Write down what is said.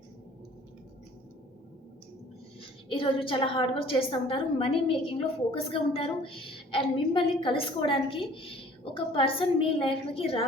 ఈరోజు చాలా hard work చేస్తూ ఉంటారు. మనీ మేకింగ్లో ఫోకస్గా ఉంటారు. అండ్ మిమ్మల్ని కలుసుకోవడానికి ఒక పర్సన్ మీ లైఫ్లోకి.